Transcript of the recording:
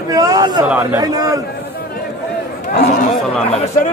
صل على النبي. اللهم صل على النبي.